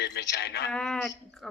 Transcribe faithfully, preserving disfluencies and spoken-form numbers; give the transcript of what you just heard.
แม่ชายเนาะ ค่ะ